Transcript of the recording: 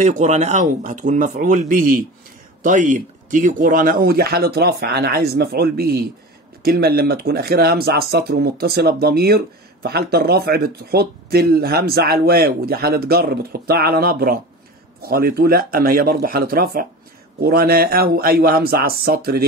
قرناءه هتكون مفعول به. طيب تيجي قرناءه دي حالة رفع، أنا عايز مفعول به. الكلمة اللي لما تكون آخرها همزة على السطر ومتصلة بضمير في حالة الرفع بتحط الهمزة على الواو، ودي حالة جر بتحطها على نبرة. خالطوه لا، ما هي برضو حالة رفع. قرناءه أيوة همزة على السطر.